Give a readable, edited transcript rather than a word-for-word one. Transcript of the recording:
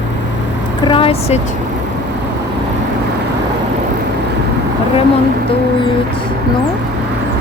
Красять, ремонтують. Ну,